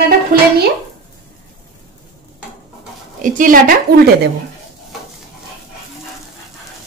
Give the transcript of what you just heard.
খুলে নিয়ে এই চিলাটা উল্টে দেব।